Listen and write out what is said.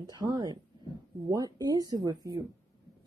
Time. What is a review?